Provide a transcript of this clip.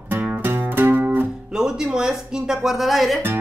Lo último es quinta cuerda al aire.